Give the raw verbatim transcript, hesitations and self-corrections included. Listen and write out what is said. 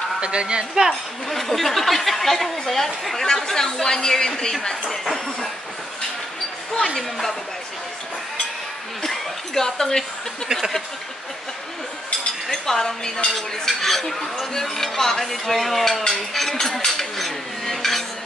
Tagal niyan. Ba? Kaya mo ba yan? Pagkatapos ng one year and three months yan. Kung hindi man bababae si Leslie. Gatang eh. Ay, parang may nahuli si Joy. Oh, ganun yung mukha ni Joy. Oh.